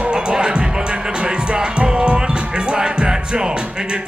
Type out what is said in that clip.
All the people in the place rock on. It's like that, y'all. And you.